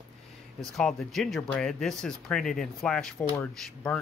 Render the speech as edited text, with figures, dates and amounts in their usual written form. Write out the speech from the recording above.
It's called the Gingerbread. This is printed in Flashforge burnt